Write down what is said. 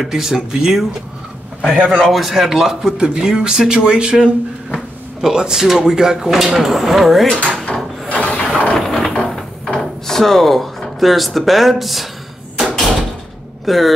A decent view. I haven't always had luck with the view situation, but let's see what we got going on. All right. So there's the beds.